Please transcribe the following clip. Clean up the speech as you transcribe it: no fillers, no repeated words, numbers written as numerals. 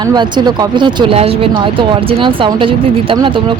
বাজছিল, copyright চলে আসবে, নয়তো অরিজিনাল সাউন্ডটা যদি দিতাম না তোমরা।